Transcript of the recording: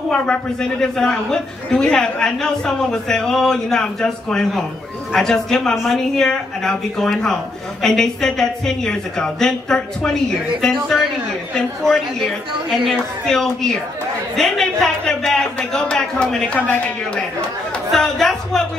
Who our representatives are and what do we have? I know someone would say, oh, you know, I'm just going home. I just get my money here and I'll be going home. And they said that 10 years ago, then 20 years, then 30 years, then 40 years, and they're still here. Then they pack their bags, they go back home, and they come back a year later. So that's what we